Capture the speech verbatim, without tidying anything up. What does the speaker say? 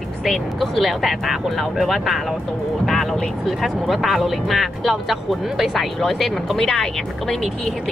สิบเส้นก็คือแล้วแต่ตาคนเราด้วยว่าตาเราโตตาเราเล็กคือถ้าสมมติว่าตาเราเล็กมากเราจะขนไปใส่ร้อยเส้นมันก็ไม่ได้ไงมันก็ไม่มีที่ให้ติด